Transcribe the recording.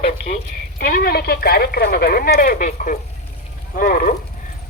ಬಗ್ಗೆ ತಿಳುವಳಿಕೆ ಕಾರ್ಯಕ್ರಮಗಳು ನಡೆಯಬೇಕು. 3.